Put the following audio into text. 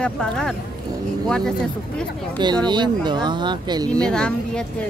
A pagar. Guárdese su pisto. Qué lindo, ajá, qué lindo. Y me dan billete.